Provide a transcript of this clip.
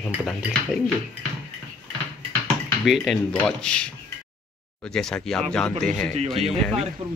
हम पटाखे खाएंगे, wait and watch. तो जैसा कि आप जानते हैं कि